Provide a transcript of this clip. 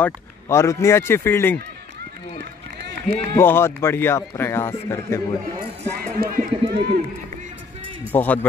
और उतनी अच्छी फील्डिंग, बहुत बढ़िया प्रयास करते हुए, बहुत।